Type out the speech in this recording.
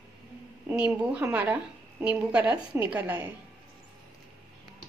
नींबू हमारा नींबू का रस निकल आया है।